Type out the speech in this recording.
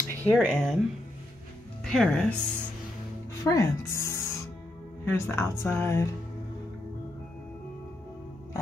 Here in Paris, France. Here's the outside.